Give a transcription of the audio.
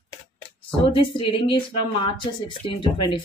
So this reading is from March 16 to 25.